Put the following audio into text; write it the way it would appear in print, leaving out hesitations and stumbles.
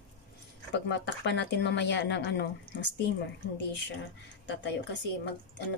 Pag matakpan natin mamaya ng ano, ng steamer, hindi siya tatayo kasi mag ano.